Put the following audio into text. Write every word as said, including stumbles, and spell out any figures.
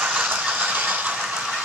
(no speech)